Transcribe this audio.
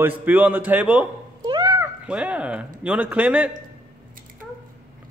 Spill on the table? Yeah. Where? You wanna clean it?